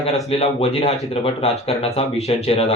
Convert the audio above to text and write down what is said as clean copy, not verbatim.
असलेला वजीर हा चित्रपट राजकारणाचा भीषण चेहरा.